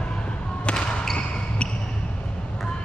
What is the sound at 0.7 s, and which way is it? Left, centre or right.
Basketball bounce, centre.